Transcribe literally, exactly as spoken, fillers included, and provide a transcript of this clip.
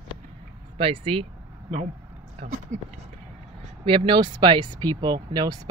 Spicy? No. Oh. We have no spice, people. No spice.